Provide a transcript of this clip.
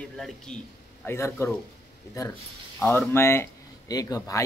लड़की इधर करो इधर, और मैं एक भाई।